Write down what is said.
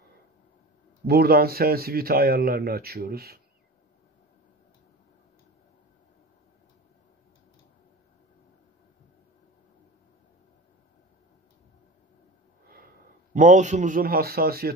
Buradan sensitivity ayarlarını açıyoruz. Mouse'umuzun hassasiyet